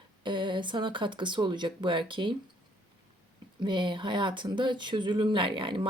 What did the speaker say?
Sana katkısı olacak bu erkeğin ve hayatında çözülümler, yani.